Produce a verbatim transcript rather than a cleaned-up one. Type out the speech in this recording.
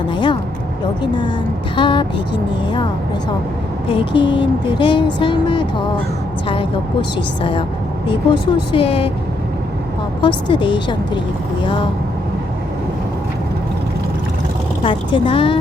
여기는 다 백인이에요. 그래서 백인들의 삶을 더 잘 엿볼 수 있어요. 그리고 소수의 어, First Nation들이 있고요. 마트나.